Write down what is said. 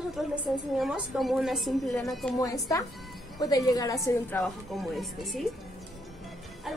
Nosotros les enseñamos cómo una simple lana como esta puede llegar a hacer un trabajo como este, ¿sí?